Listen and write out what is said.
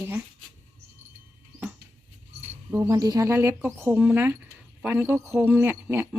คะ ดูมันดีคะแล้วเล็บก็คมนะ ฟันก็คมเนี่ย